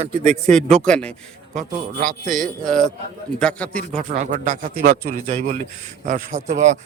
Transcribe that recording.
দোকানটি দেখছি, এই দোকানে গত রাতে ডাকাতির ঘটনা ঘটে, ডাকাতি বা চুরি যাই বলি, হয়তোবা।